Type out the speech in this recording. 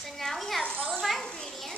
So now we have all of our ingredients.